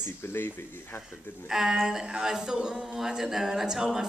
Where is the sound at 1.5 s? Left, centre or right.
Centre.